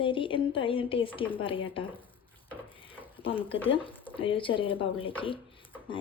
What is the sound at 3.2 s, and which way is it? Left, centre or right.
A woman's voice, centre.